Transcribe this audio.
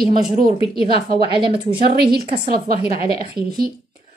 مجرور بالإضافة وعلامة جره الكسرة الظاهرة على آخره.